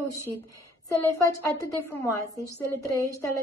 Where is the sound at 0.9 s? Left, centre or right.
Centre.